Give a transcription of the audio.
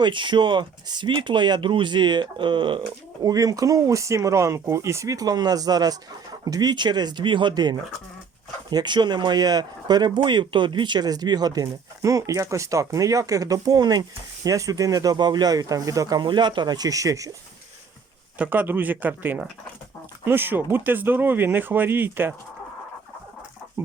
Що світло я, друзі, увімкнув у 7 ранку, і світло в нас зараз 2 через 2 години. Якщо немає перебоїв, то 2 через 2 години. Ну, якось так. Ніяких доповнень я сюди не додаю там від акумулятора чи ще щось. Така, друзі, картина. Ну що, будьте здорові, не хворійте.